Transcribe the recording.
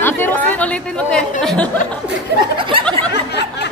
Ate Rosin, ulitin mo, te.